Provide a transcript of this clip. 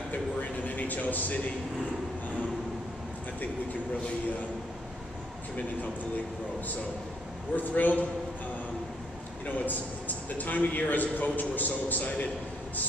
That we're in an NHL city, I think we can really come in and help the league grow. So we're thrilled. You know, it's the time of year as a coach, we're so excited.